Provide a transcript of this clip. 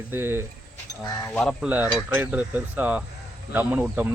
வரப்பில் ரொட்ரேட்டர் பெருசாக டம்முன்னு விட்டோம்னா.